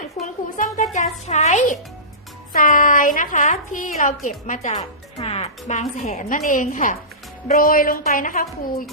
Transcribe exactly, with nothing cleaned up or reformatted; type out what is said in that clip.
คุณครูส้มก็จะใช้ ทรายนะคะที่เราเก็บมาจากหาดบางแสนนั่นเองค่ะ โรยลงไปนะคะครู